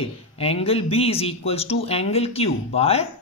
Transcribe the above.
Angle B is equals to angle Q by